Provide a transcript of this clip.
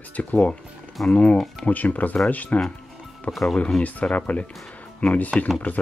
Стекло, оно очень прозрачное, пока вы его не исцарапали. Оно действительно прозрачное.